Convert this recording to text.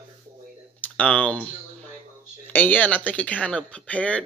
And yeah, and I think it kind of prepared